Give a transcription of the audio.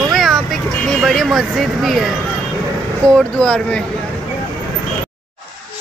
यहाँ पे कितनी बड़ी मस्जिद भी है कोटद्वार में।